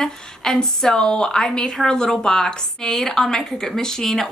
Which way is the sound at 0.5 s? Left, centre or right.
Left.